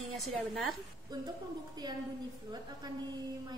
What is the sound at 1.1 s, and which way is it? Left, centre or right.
A woman's voice, centre.